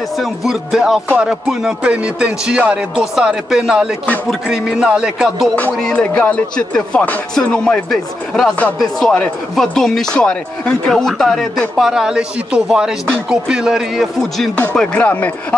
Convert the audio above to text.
Se învârt de afară până în penitenciare, dosare penale, chipuri criminale, cadouri ilegale ce te fac să nu mai vezi raza de soare. Văd domnișoare în căutare de parale și tovarăși din copilărie fugind după grame.